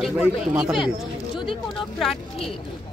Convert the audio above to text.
করবে। ইভেন যদি কোনো প্রার্থী।